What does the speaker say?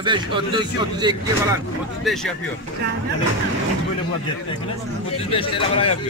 5, 32, 32 falan, 35 yapıyor. Yani böyle bu vaziyette. 35 TL falan yapıyor.